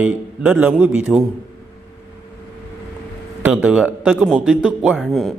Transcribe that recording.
Đã làm ngươi bị thương. Từ từ, ta có một tin tức quan.